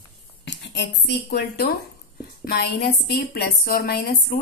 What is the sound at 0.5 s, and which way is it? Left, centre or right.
A woman's voice, left.